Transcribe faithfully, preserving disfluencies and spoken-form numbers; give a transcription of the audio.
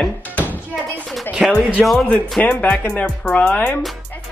She had these two things. Kelly Jones and Tim back in their prime.